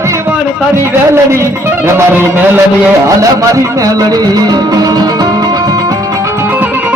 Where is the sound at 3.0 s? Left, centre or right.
Right.